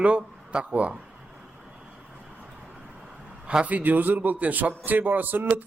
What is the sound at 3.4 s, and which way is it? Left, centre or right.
Speech, right.